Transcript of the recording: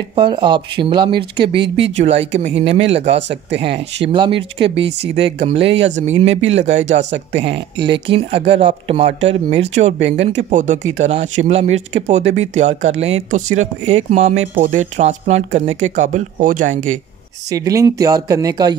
पर आप शिमला मिर्च के बीज भी जुलाई के महीने में लगा सकते हैं। शिमला मिर्च के बीज सीधे गमले या ज़मीन में भी लगाए जा सकते हैं, लेकिन अगर आप टमाटर, मिर्च और बैंगन के पौधों की तरह शिमला मिर्च के पौधे भी तैयार कर लें तो सिर्फ एक माह में पौधे ट्रांसप्लांट करने के काबिल हो जाएंगे। सीडलिंग तैयार करने का।